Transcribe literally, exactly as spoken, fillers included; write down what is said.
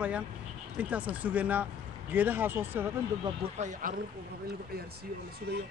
Intaasaan sugaynaa. Geedahaas hoosteeda dhan dad baa buuxa iyo carruur uu rabo in lagu ciyaarsiiyo oo la sugayo.